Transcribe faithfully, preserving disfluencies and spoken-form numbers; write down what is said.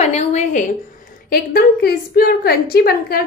बने हुए हैं, एकदम क्रिस्पी और क्रंची बनकर।